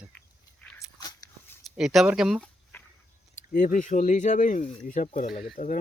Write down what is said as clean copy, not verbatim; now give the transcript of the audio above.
এটা আবার কেমন? এ পিস হিসাবে হিসাব করা লাগে, তাছাড়া।